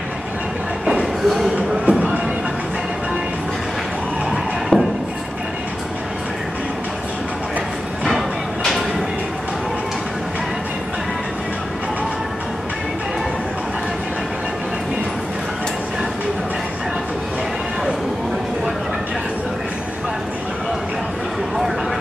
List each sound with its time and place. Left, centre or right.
0.8 s a sound: centre
1.9 s music: right
4.3 s music: centre